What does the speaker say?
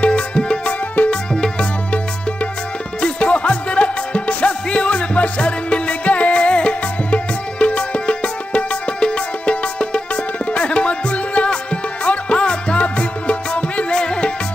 जिसको हजरत शफीउल बशर मिल गए, अहमदुल्लाह और आका भी उसको मिले।